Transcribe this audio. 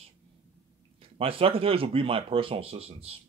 My secretaries will be my personal assistants.